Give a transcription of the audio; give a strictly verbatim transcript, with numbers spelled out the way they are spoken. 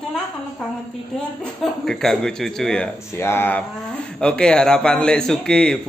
Itulah kalau bangun tidur. Keganggu cucu ya. Siap. Oke, harapan Lek Suki.